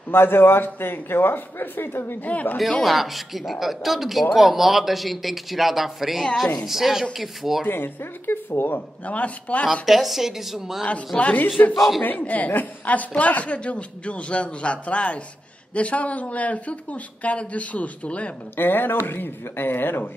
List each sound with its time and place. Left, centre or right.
0.1 s a man's voice: left
2.2 s speech: left
2.8 s speech: centre
7.6 s a man's voice: left
9.0 s a woman's voice: left
9.8 s speech: centre
11.1 s a woman's voice: left
11.7 s speech: centre
12.0 s a woman's voice: left
18.6 s a man's voice: left